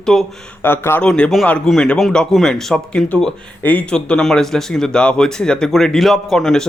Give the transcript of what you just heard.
কারণ এবং আর্গুমেন্ট এবং ডকুমেন্ট সব কিন্তু এই 14 নম্বর এজলাসে কিন্তু দেওয়া হয়েছে, যাতে করে delay of condonation.